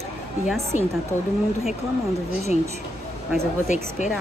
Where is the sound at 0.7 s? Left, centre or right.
Left.